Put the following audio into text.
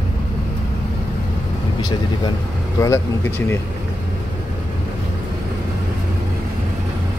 Ini bisa jadikan toilet mungkin sini ya.